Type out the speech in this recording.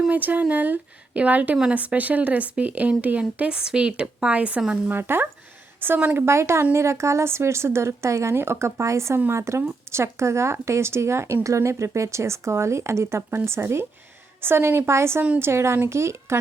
My channel. ఇవాళ మన special recipe ఏంటి అంటే స్వీట్ పాయసం అన్నమాట. సో మనకి బయట అన్ని రకాల స్వీట్స్ దొరుకుతాయి, కానీ ఒక పాయసం మాత్రం చక్కగా టేస్టీగా ఇంట్లోనే ప్రిపేర్ చేసుకోవాలి, అది తప్పనిసరి. సో నేను ఈ పాయసం చేయడానికి